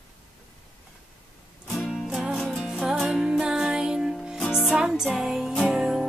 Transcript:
Love of mine, someday you.